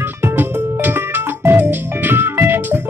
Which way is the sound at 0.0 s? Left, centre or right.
Right.